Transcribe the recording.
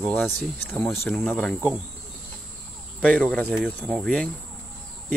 Godasi, estamos en un atrancón, pero gracias a Dios estamos bien. Y